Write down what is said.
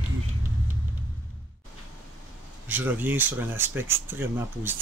Je reviens sur un aspect extrêmement positif.